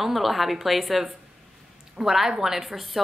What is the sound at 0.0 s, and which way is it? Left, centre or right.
Speech, centre.